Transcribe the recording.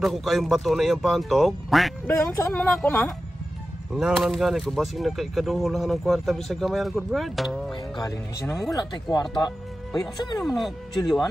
Dako kayong bato na iyang pantog. Dayon saan man ako na? Inanglan gani ko basig nagkaikaduho lang ng kwarta bisag gamay ra gud, Brad. Ay, galing na siya nang wala tay kwarta. Ay, unsa man naman ang chilyo?